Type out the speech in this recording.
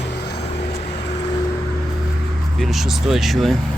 Більш устойчивий.